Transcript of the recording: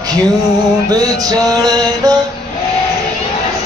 क्यों बिछड़ना।